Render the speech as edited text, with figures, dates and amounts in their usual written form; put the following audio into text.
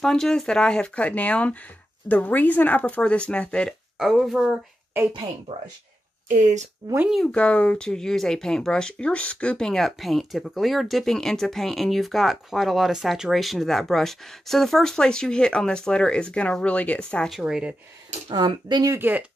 Sponges that I have cut down. The reason I prefer this method over a paintbrush is when you go to use a paintbrush, you're scooping up paint typically, or dipping into paint, and you've got quite a lot of saturation to that brush. So the first place you hit on this letter is going to really get saturated. Then you get